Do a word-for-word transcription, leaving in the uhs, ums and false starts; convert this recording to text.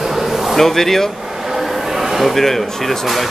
No video? No video. She doesn't like.